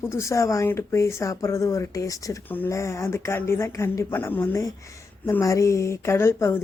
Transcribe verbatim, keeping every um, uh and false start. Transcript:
புதுசாக வாங்கிட்டு போய் சாப்பிட்றது ஒரு டேஸ்ட் இருக்கும்ல, அதுக்காண்டி தான் கண்டிப்பாக நம்ம வந்து இந்த மாதிரி கடல் பகுதி.